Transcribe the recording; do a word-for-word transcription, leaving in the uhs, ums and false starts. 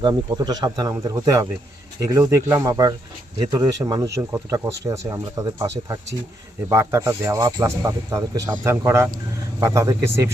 আগামী কতটা সাবধান আমাদের হতে হবে, এগুলোও দেখলাম। আবার ভেতরে এসে মানুষজন কতটা কষ্টে আছে, আমরা তাদের পাশে থাকছি, এই বার্তাটা দেওয়া প্লাস তাদের তাদেরকে সাবধান করা বা তাদেরকে সেফ।